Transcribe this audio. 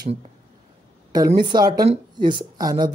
Telmisartan is another.